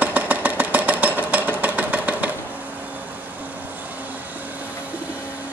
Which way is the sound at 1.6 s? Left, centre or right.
Centre.